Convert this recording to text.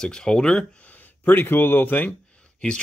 Holder. Pretty cool little thing. He's